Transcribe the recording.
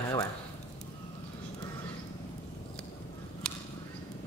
Các bạn.